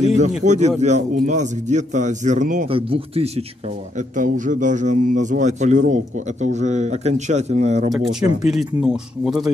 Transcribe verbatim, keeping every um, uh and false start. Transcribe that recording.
И доходит для у нас где-то зерно так двухтысячково. Это уже даже назвать полировку, это уже окончательная работа. Так чем пилить нож? Вот это.